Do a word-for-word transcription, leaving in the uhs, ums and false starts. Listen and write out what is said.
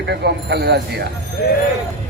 Begum Khaleda Zia.